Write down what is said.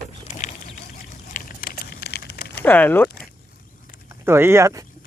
แหมรุด ตัวเอียด